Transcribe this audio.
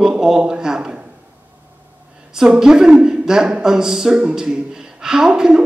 Will all happen. So given that uncertainty, how can